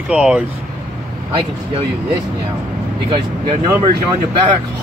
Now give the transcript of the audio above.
Cars. I can show you this now because the numbers on the back.